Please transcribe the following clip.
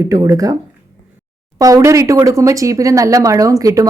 ഇട്ട് കൊടുക്കാം. പൗഡർ ഇട്ട് കൊടുക്കുമ്പോൾ ചീപ്പിന് നല്ല മണവും കിട്ടും.